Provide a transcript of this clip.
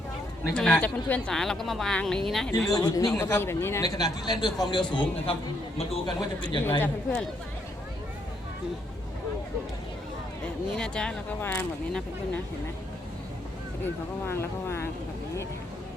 ในขณะ นี่จ้ะเพื่อนๆจ๋าเราก็มาวางอย่างนี้นะเห็นไหม ที่เรือหยุดนิ่งนะครับ ของคนอื่นเขาก็มีแบบนี้นะ ในขณะที่แล่นด้วยความเร็วสูงนะครับ มาดูกันว่าจะเป็นอย่างไร นี่จ้ะเพื่อนๆแบบนี้นะจ๊ะเราก็วางแบบนี้นะเพื่อนๆนะเห็นไหมคนอื่นเขาก็วางแล้วก็วางแบบนี้